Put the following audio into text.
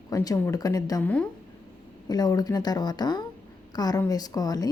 కొంచెం ఉడకనిద్దాము. ఇలా ఉడికిన తర్వాత కారం వేసుకోవాలి.